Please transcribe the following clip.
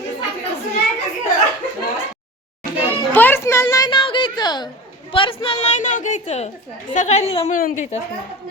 Personal नाही नाव घ्यायचं, personal नाही नाव घ्यायचं, सगळ्यांनी मिळून घ्यायचं असं.